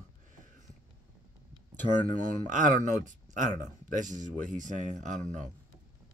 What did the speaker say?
Turn him on him. I don't know. That's just what he's saying. I don't know.